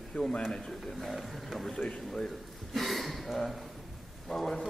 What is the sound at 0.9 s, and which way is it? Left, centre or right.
A man's voice, centre.